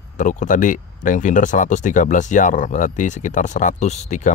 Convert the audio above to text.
Terukur tadi rangefinder 113 yard, berarti sekitar 103